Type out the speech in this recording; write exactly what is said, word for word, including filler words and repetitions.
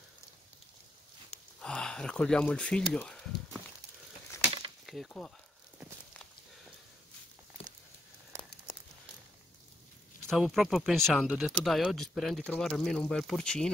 Ah, raccogliamo il figlio che è qua. Stavo proprio pensando, ho detto dai, oggi speriamo di trovare almeno un bel porcino.